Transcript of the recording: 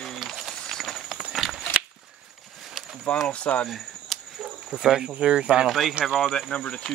Vinyl siding. Professional Series vinyl. If they have all that number that you